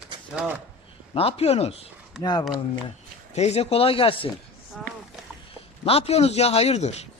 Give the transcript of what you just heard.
Ya Ne yapıyorsunuz? Ne yapalım ya? Teyze kolay gelsin. Ne yapıyorsunuz ya, hayırdır?